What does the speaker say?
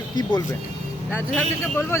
কি বলবেন? রাজ্য সরকারকে বলবো।